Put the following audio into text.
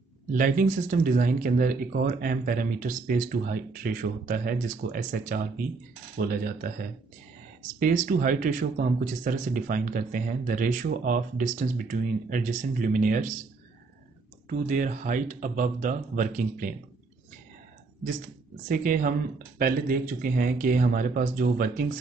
Lighting system design के अंदर एक और अहम parameter space to height ratio होता है, जिसको SHR भी बोला जाता है। Space to height ratio को हम कुछ इस तरह से डिफाइन करते हैं: the ratio of distance between adjacent luminaires to their height above the working plane। जिससे कि हम पहले देख चुके हैं कि हमारे पास जो वर्किंग